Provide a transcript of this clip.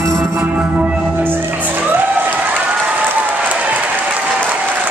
Nicely done.